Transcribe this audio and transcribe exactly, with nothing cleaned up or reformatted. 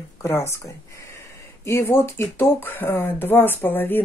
краской. И вот итог, два с половиной.